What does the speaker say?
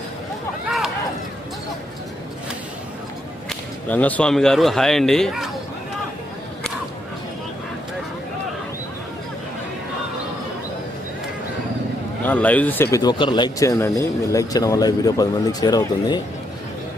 రంగస్వామి గారు హాయ్ అండి. లైవ్ చూసే ప్రతి ఒక్కరు లైక్ చేయండి. మీరు లైక్ చేయడం వల్ల ఈ వీడియో 10 మందికి షేర్ అవుతుంది.